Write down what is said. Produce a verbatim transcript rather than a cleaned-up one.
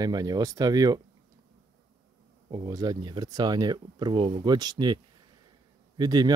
Najmanje ostavio. Ovo zadnje vrcanje, prvo ovogodišnje. Vidim ja.